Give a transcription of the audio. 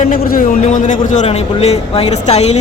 കുറിച്ച്, ഉണ്ണിമുകുന്ദനെ കുറിച്ച് പറയുകയാണെങ്കിൽ പുള്ളി ഭയങ്കര സ്റ്റൈലിഷ്.